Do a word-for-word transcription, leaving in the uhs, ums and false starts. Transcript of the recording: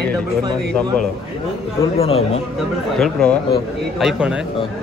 ஒரு மாதம் சம்பளம். டுவெல் ப்ரோ ஆகுமா? டுவெல் ப்ரோவா? ஐஃபோனு.